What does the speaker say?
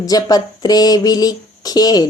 पत्रे विलिख्ये।